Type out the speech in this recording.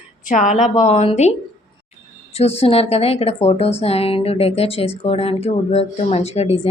చాలా బాగుంది. చూస్తున్నారు కదా, ఇక్కడ photos and decor చేసుకోవడానికి వుడ్ వర్క్తో మంచిగా డిజైన్.